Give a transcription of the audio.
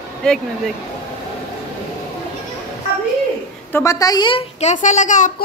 एक मिनट देख। तो बताइए कैसा लगा आपको?